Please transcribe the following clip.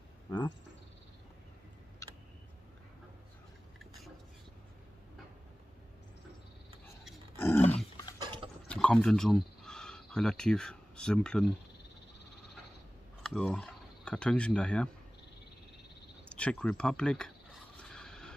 Ja. Kommt in so einem relativ simplen, ja, Kartönchen daher. Czech Republic.